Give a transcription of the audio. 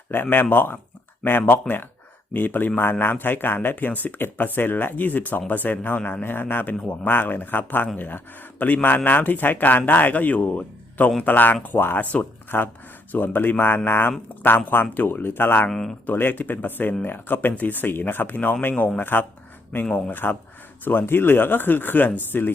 และแม่เมาะแม่ม็อกเนี่ยมีปริมาณน้ำใช้การได้เพียง 11%และ 22%เท่านั้นนะฮะน่าเป็นห่วงมากเลยนะครับ ภาคเหนือ ปริมาณน้ำที่ใช้การได้ก็อยู่ตรงตารางขวาสุดครับ ส่วนปริมาณน้ำตามความจุหรือตารางตัวเลขที่เป็นเปอร์เซ็นต์เนี่ยก็เป็นสีๆนะครับ พี่น้องไม่งงนะครับ ไม่งงนะครับ ส่วนที่เหลือก็คือเขื่อนสิริ